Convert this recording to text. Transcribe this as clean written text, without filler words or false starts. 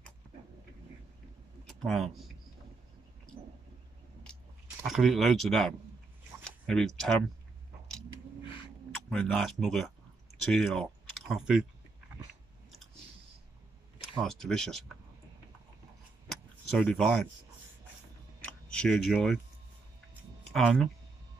Wow. I could eat loads of them. Maybe 10. With a nice mug of tea or coffee. Oh, it's delicious. So divine. Sheer joy. And